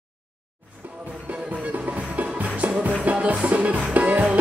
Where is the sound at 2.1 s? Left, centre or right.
Right.